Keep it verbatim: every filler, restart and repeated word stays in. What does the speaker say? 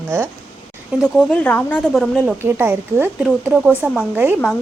இந்த கோவில் ராமநாதபுரம்ல லொக்கேட் ஆயிருக்கு. திரு உத்தரகோச மங்கை.